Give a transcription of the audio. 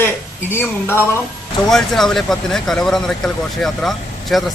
ഇനിയും ഉണ്ടാവണം. ചൊവ്വാഴ്ച രാവിലെ 10-ന് കലവറ നിറയ്ക്കൽ ഘോഷയാത്ര ക്ഷേത്ര.